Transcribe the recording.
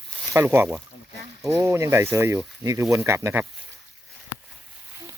ปลาลูกคอกวะ โอ้ยังได้เซยอยู่ นี่คือวนกลับนะครับ